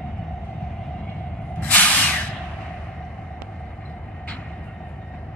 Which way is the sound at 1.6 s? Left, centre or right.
Left.